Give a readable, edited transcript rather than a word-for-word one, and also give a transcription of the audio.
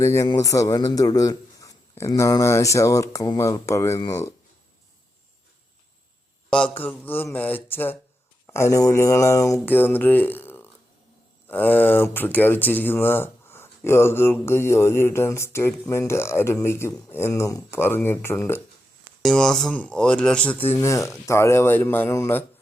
ഞങ്ങൾ സമരം തുടരും എന്നാണ് ആശാ വർക്കർമാർ പറയുന്നത്. യുവാക്കൾക്ക് മികച്ച ആനുകൂല്യങ്ങളാണ് മുഖ്യമന്ത്രി പ്രഖ്യാപിച്ചിരിക്കുന്നത്. യുവാക്കൾക്ക് ജോലി കിട്ടാൻ സ്റ്റേറ്റ്മെന്റ് ആരംഭിക്കും എന്നും പറഞ്ഞിട്ടുണ്ട്. ഈ മാസം 1 ലക്ഷത്തിന് താഴെ വരുമാനമുള്ള.